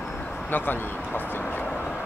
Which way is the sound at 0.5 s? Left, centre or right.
Left.